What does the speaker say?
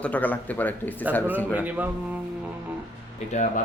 কত টাকা লাগতে পারে একটা এসি সার্ভিসিং করা? মিনিমাম এটা।